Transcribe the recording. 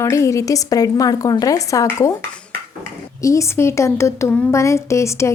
ನೋಡಿ, ಈ ರೀತಿ ಸ್ಪ್ರೆಡ್ ಮಾಡಿಕೊಂಡ್ರೆ ಸಾಕು. ಈ ಸ್ವೀಟ್ ಅಂತೂ ತುಂಬಾ ಟೇಸ್ಟಿಯಾಗಿ.